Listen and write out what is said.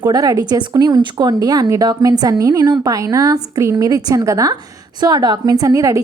కూడా రెడీ చేసుకుని ఉంచుకోండి. అన్ని డాక్యుమెంట్స్ అన్నీ నేను పైన స్క్రీన్ మీద ఇచ్చాను కదా, సో ఆ డాక్యుమెంట్స్ అన్నీ రెడీ.